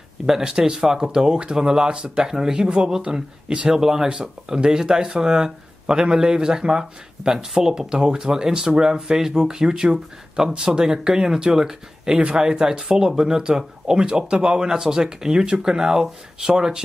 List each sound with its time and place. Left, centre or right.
0.4 s speech: right
4.1 s speech: right
14.7 s speech: centre